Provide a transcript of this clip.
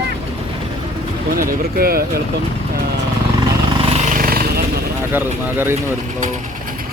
തോന്നില്ല ഇവർക്ക് എളുപ്പം. നഗറിൽ നിന്ന് വരുന്നു.